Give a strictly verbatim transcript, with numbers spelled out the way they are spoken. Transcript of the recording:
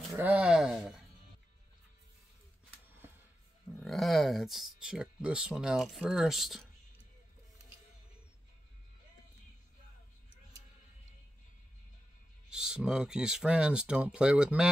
All right. All right, let's check this one out first. Smokey's friends don't play with matches.